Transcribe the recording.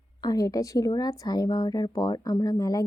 আর এটা ছিল রাত 12:30টার পর আমরা মেলা।